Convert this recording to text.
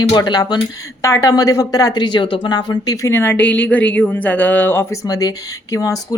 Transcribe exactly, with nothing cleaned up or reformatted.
Bottle आपण ताटामध्ये फक्त रात्री जेवतो, पण आपण टिफिन आहे ना डेली घरी घेऊन जातो ऑफिसमध्ये किंवा स्कूल.